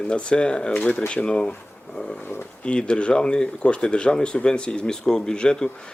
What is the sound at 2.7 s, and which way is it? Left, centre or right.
Speech, centre.